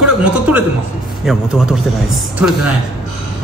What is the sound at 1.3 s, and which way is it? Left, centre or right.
Speech, centre.